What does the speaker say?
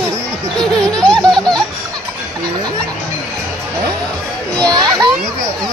Yeah. Look at.